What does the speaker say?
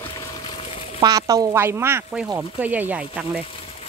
ปลาโตไวมากกล้วยหอมเครือใหญ่ๆจังเลย